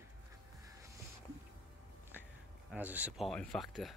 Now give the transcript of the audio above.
As a supporting factor.